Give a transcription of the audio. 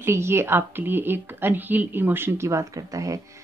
ये आपके लिए एक अनहील्ड इमोशन की बात करता है।